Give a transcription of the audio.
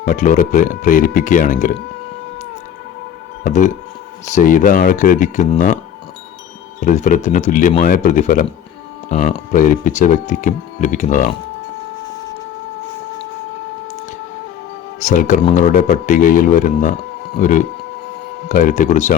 മറ്റുള്ളവരെ പ്രേരിപ്പിക്കുകയാണെങ്കിൽ അത് ചെയ്ത ആൾക്ക് ലഭിക്കുന്ന പ്രതിഫലത്തിന് തുല്യമായ പ്രതിഫലം ആ പ്രേരിപ്പിച്ച വ്യക്തിക്കും ലഭിക്കുന്നതാണ്. സൽക്കർമ്മങ്ങളുടെ പട്ടികയിൽ വരുന്ന ഒരു കാര്യത്തെക്കുറിച്ചാണ്.